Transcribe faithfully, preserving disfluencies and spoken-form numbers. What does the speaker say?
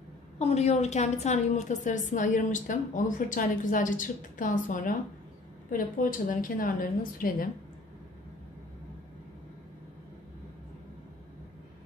Hamuru yoğururken bir tane yumurta sarısını ayırmıştım. Onu fırçayla güzelce çırptıktan sonra böyle poğaçaların kenarlarını sürelim.